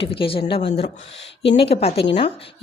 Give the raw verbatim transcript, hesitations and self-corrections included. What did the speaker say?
நோட்டிஃபிகேஷனில் வந்துடும். இன்றைக்கி பார்த்தீங்கன்னா.